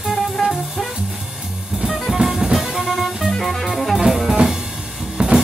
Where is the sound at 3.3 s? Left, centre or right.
Centre.